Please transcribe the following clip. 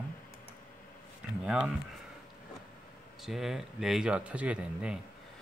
그러면 이제 레이저가 켜지게 되는데.